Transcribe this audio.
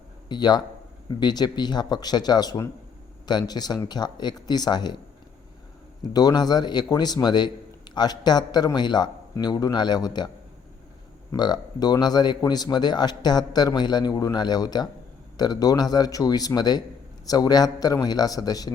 या BJP ह्या पक्षाच्या असून त्यांची संख्या 31 आहे. 2019मध्ये 78 महिला निवडून आल्या होत्या. बघा, 2019मध्ये 78 महिला निवडून आल्या होत्या, तर 2024मध्ये 74 महिला सदस्य.